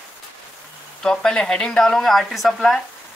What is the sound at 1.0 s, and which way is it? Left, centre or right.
Speech, centre.